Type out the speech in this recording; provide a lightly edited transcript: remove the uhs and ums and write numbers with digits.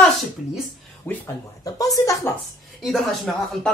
H plus وفق المعادلة. بسيطة خلاص. إذا يا جماعة.